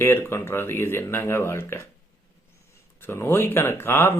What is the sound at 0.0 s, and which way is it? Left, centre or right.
Speech, left.